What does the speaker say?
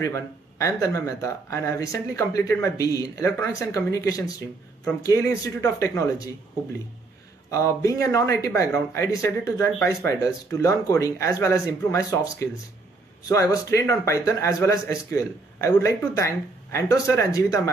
Everyone, I am Tanmay Mehta and I have recently completed my BE in Electronics and Communication stream from KLE Institute of Technology, Hubli. Being a non-IT background, I decided to join PySpiders to learn coding as well as improve my soft skills. So I was trained on Python as well as SQL. I would like to thank Anto sir and Jeevita ma'am.